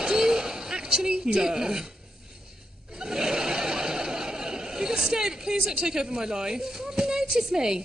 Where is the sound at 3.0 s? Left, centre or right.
Centre.